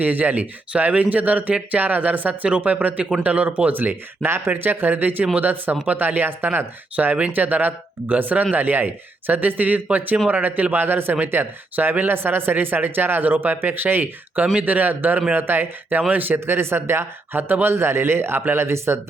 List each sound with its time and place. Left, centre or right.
0.0 s speech: right
16.5 s speech: right